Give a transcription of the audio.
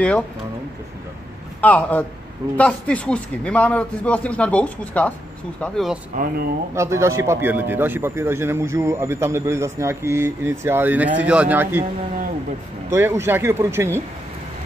Ano, přesně tak. A ty schůzky, my máme, ty jsi byl vlastně už na dvou schůzkách, jo, zase. Ano. A teď další papír, lidi, další papír, takže nemůžu, aby tam nebyly zase nějaký iniciály, nechci dělat nějaký. Ne, vůbec ne. To je už nějaký doporučení?